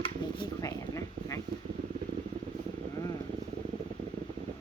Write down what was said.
มีที่แขวนนะเห็นไหม